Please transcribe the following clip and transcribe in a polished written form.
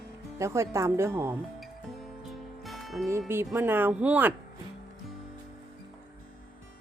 แล้วค่อยตามด้วยหอม อันนี้บีบมะนาวหวด